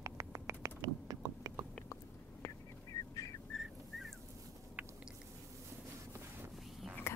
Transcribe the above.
Fica.